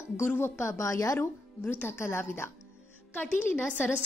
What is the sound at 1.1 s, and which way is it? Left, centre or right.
Speech, left.